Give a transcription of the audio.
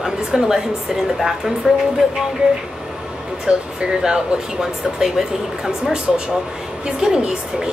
I'm just gonna let him sit in the bathroom for a little bit longer until he figures out what he wants to play with and he becomes more social. He's getting used to me.